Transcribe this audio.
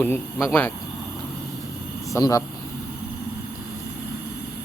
คุณมาก ๆสำหรับ